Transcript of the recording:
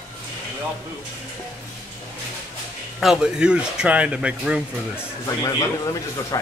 We all poop. Oh, but he was trying to make room for this. He's like, let me just go try.